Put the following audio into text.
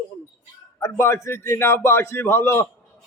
আর বাসি কিনা বাসি ভালো।